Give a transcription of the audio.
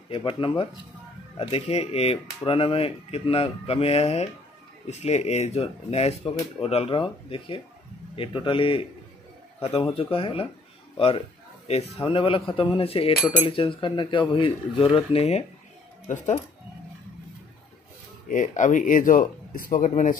ये part number. और देखिए ये पुराना में कितना कमी आया है, इसलिए ये जो नया स्पॉकेट वो डाल रहा हूँ। देखिए ये टोटली ख़त्म हो चुका है ना, और ये सामने वाला ख़त्म होने से ये टोटली चेंज करने की अभी ज़रूरत नहीं है दोस्तों। ये अभी ये जो स्पॉकेट मैंने।